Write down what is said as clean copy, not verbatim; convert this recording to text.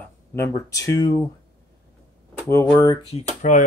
Number 2 will work. You could probably